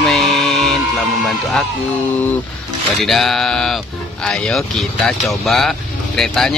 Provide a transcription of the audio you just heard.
Man telah membantu aku. Wadidaw, ayo kita coba keretanya.